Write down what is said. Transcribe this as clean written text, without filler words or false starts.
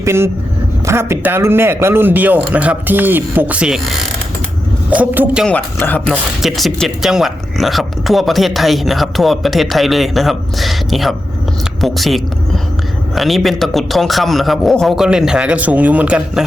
เป็นพระปิดตารุ่นแรกและรุ่นเดียวนะครับ ที่ปลุกเสก ครบทุกจังหวัดนะครับเนาะ77 จังหวัดนะครับ ทั่วประเทศไทยนะครับ ทั่วประเทศไทยเลยนะครับนี่ครับ ปลุกเสก อันนี้เป็นตะกรุดทองคำนะครับ โอ้เขาก็เล่นหากันสูงอยู่เหมือนกันนะ